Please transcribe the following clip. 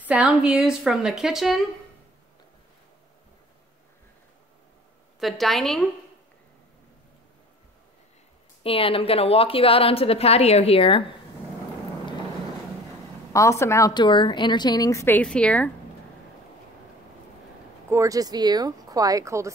Sound views from the kitchen, the dining, and I'm going to walk you out onto the patio here. Awesome outdoor entertaining space here. Gorgeous view, quiet cul-de-sac.